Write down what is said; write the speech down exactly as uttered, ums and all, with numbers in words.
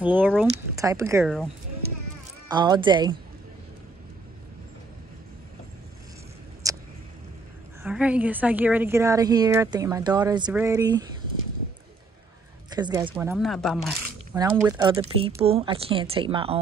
Floral type of girl all day. All right, guess I get ready to get out of here. I think my daughter's ready. 'Cause guys, when I'm not by my, when I'm with other people, I can't take my own.